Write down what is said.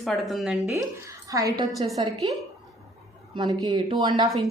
పడుతుందండి. హైట్ వచ్చేసరికి మనకి 2.5.